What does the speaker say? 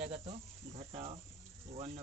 जाएगा तो घटाव 1।